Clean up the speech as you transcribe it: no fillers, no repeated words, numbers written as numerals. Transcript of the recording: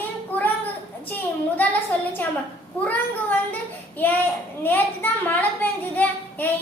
குரங்கு முதல்ல சொல்லிச்சாமா. குரங்கு வந்து நேற்று தான் மழை பெஞ்சுது, என்